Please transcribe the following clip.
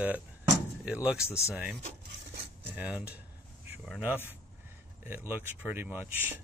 That it looks the same, and sure enough, it looks pretty much